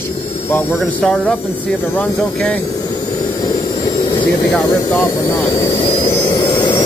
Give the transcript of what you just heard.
But we're going to start it up and see if it runs okay. See if it got ripped off or not.